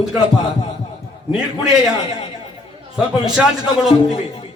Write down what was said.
ಕುಂತ್ಕೊಳಪ್ಪ, ನೀರ್ ಕುಡಿಯಯ್ಯ, ಸ್ವಲ್ಪ ವಿಶ್ರಾಂತಿ ತಗೊಳ್ಳು ಅಂತೀವಿ.